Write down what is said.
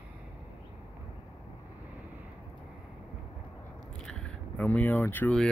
Romeo and Juliet.